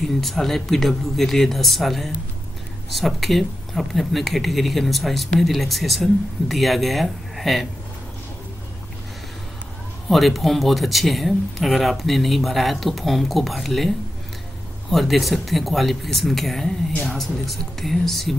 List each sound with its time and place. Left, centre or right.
0.2 s speech: centre
10.0 s speech: centre